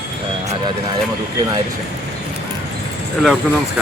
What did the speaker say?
ആരാധനായ മധു K Nair. എല്ലാവർക്കും നമസ്കാരം.